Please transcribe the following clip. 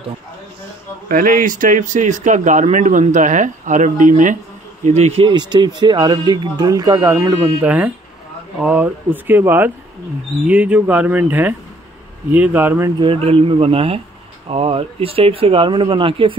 हूँ। पहले इस टाइप से इसका गारमेंट बनता है RFD में। ये देखिए इस टाइप से RFD drill का गारमेंट बनता है और उसके बाद ये जो गारमेंट है, ये गारमेंट जो है ड्रिल में बना है और इस टाइप से गारमेंट बना के।